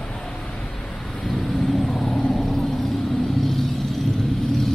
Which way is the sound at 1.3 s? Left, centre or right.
Centre.